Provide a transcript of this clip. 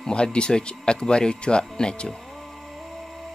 ሙሐዲሶች አክባሪዎቿ ናቸው።